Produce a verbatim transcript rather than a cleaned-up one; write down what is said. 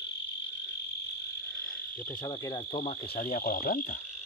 Yo pensaba que era el toma que salía con la planta.